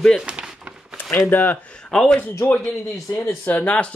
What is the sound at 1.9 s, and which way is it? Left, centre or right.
Speech, centre.